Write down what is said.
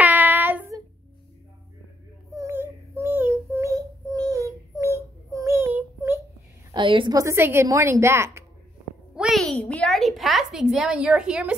Me, me, me, me, me, me, me. Oh, you're supposed to say good morning back. Wait, we already passed the exam and you're here, Miss.